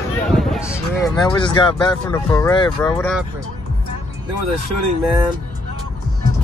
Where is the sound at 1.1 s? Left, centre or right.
Centre.